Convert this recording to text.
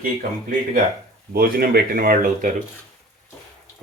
కంప్లీట్గా భోజనం పెట్టిన వాళ్ళు అవుతారు.